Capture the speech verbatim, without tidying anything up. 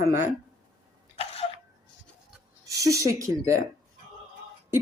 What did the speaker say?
Hemen. Şu şekilde.